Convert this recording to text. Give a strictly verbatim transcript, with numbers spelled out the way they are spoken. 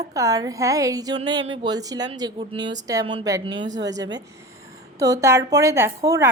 আর হ্যাঁ, এই জন্যই আমি বলছিলাম যে গুড নিউজটা এমন ব্যাড নিউজ হয়ে যাবে। তো তারপরে দেখো।